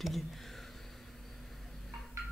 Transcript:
ठीक है।